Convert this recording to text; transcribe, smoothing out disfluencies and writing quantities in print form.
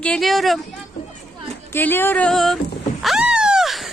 Geliyorum. Geliyorum. Aa!